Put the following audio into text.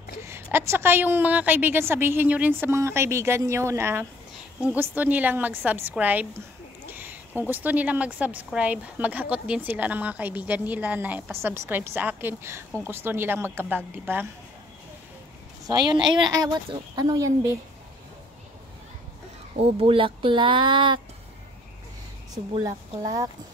At saka yung mga kaibigan, sabihin nyo rin sa mga kaibigan nyo na kung gusto nilang mag-subscribe, maghakot din sila ng mga kaibigan nila na pa-subscribe sa akin kung gusto nilang magkabag, di ba? So, ayun, ayun, ay, what, ano yan, be? Oh, bulaklak. So, bulaklak.